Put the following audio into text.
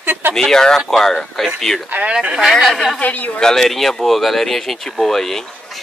Ney Araraquara, caipira. Araraquara, do interior. Galerinha boa, galerinha gente boa aí, hein?